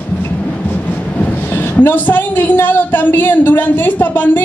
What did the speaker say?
Nos ha indignado también durante esta pandemia.